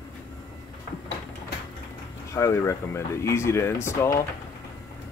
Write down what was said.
Highly recommend it. Easy to install.